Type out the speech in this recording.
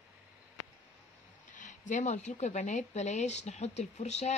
زي ما قلت لكم يا بنات بلاش نحط الفرشة.